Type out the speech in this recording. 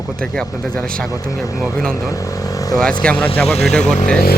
পক্ষ থেকে আপনাদের জানাই স্বাগতম এবং অভিনন্দন। তো আজকে আমরা যাব ভিডিও করতে।